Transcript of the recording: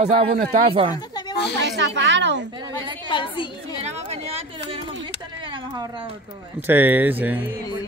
Pasada fue una estafa. Me estafaron. Si hubiéramos venido antes y lo hubiéramos visto, le hubiéramos ahorrado todo eso. Sí, sí.